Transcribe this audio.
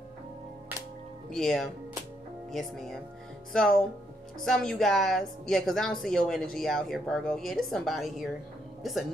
Yeah. Yes, ma'am. So, some of you guys, yeah, because I don't see your energy out here, Virgo. Yeah, there's somebody here. There's a